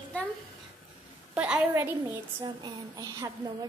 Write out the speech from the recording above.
Them, but I already made some and I have no more.